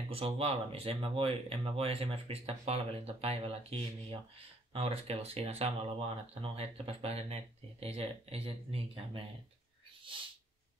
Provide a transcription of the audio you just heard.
Kun se on valmis. En mä voi esimerkiksi pistää palvelinta päivällä kiinni ja naureskella siinä samalla vaan, että no ettepäs pääse nettiin. Et ei se niinkään mene.